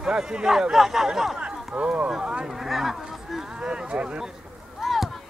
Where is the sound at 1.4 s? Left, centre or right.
Right.